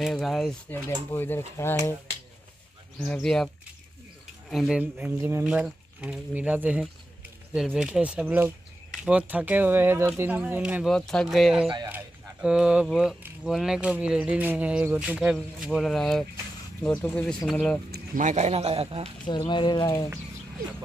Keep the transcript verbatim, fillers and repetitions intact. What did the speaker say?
Guys, ये tempo इधर खड़ा है। अभी आप M G member मिलाते हैं। इधर बैठे सब लोग बहुत थके हुए हैं, दो तीन दिन में बहुत थक गए हैं, तो बो, बोलने को भी रेडी नहीं है। ये गोटू क्या बोल रहा है, गोटू को भी सुन लो। मैं कहीं ना गया था। शर्मा रहा है।